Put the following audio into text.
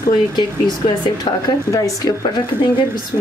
तो एक एक पीस को ऐसे उठाकर राइस के ऊपर रख देंगे।